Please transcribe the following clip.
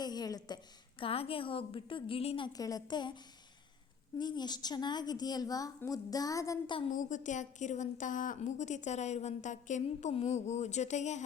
ಹೇಳುತ್ತೆ. ಕಾಗೆ ಹೋಗಿಬಿಟ್ಟು ಗಿಳಿನ ಕೇಳುತ್ತೆ, ನೀನು ಎಷ್ಟು ಚೆನ್ನಾಗಿದೆಯಲ್ವಾ, ಮುದ್ದಾದಂಥ ಮೂಗುತಿ ಹಾಕಿರುವಂತಹ, ಮೂಗುತಿ ಥರ ಇರುವಂಥ ಕೆಂಪು ಮೂಗು ಜೊತೆಗೆ.